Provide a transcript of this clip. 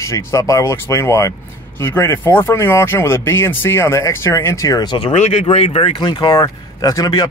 Sheet. Stop by, we'll explain why. So it's graded 4 from the auction with a B and C on the exterior and interior. So it's a really good grade, very clean car. That's going to be up.